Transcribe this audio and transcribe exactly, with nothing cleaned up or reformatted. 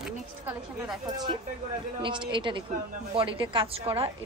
Next কালেকশনটা দেখাচ্ছি। Next এটা দেখুন, বডিতে কাজ করা।